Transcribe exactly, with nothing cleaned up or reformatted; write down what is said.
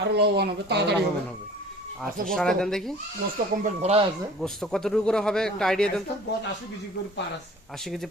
আরো লাভবান হবে, তাড়াতাড়ি হবে। লাভবান হবে। আচ্ছা, সরাই দেন দেখি। গোস্ত কম বেশ ভরা আছে। গোস্ত কতটুকু করে হবে একটা আইডিয়া দেন তো। দশ আশি কেজি করে পার আছে। আশি কেজি।